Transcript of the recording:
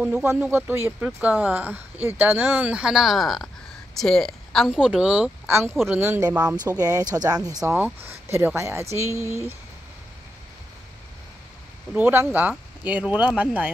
누가 또 예쁠까? 일단은 하나, 제 앙코르는 내 마음속에 저장해서 데려가야지. 로라인가? 얘 로라 맞나요?